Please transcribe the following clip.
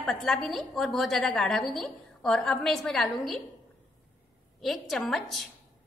पतला भी नहीं और बहुत ज़्यादा गाढ़ा भी नहीं। और अब मैं इसमें डालूंगी 1 चम्मच।